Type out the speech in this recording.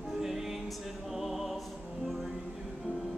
Paint it all for you.